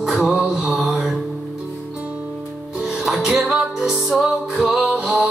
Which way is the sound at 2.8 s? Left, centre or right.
Centre.